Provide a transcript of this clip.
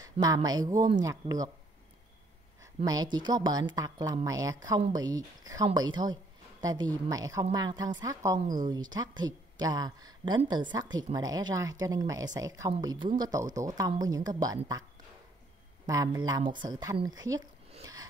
Mà mẹ gom nhặt được. Mẹ chỉ có bệnh tật là mẹ không bị thôi. Tại vì mẹ không mang thân xác con người xác thịt, đến từ xác thịt mà đẻ ra, cho nên mẹ sẽ không bị vướng cái tội tổ tông với những cái bệnh tật, mà là một sự thanh khiết.